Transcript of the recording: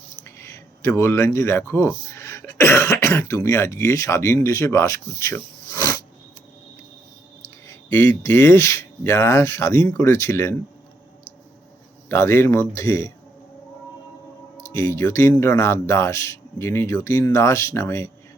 তো বললেন যে দেখো, তুমি আজকে স্বাধীন দেশে বাস করছো, এই দেশ যারা স্বাধীন করেছিলেন তাদের মধ্যে এই যতীন্দ্রনাথ দাস, যিনি যতীন দাস নামে